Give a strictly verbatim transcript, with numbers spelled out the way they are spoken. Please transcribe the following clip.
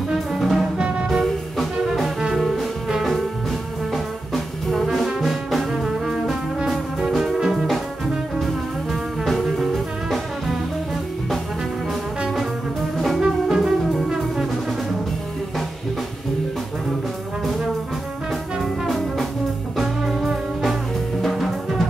(no speech)